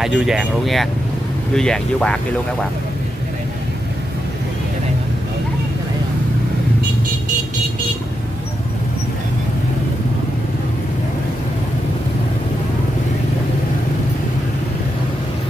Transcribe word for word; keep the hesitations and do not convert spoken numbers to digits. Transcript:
Dưa vàng luôn nha, dưa vàng dưa bạc gì luôn các bạn.